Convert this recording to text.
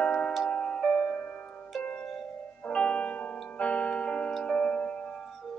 (no speech)